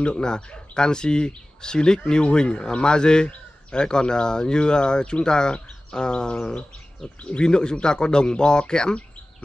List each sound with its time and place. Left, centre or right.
0.0 s speech: left
7.2 s speech: left
7.4 s speech: left